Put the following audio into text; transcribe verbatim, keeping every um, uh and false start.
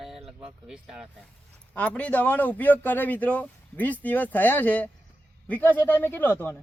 લગભગ વીસ દાડા થયા. આપણી દવાનો ઉપયોગ કરે મિત્રો વીસ દિવસ થયા છે. વિકાસ એ ટાઈમે કેટલો હતો આને?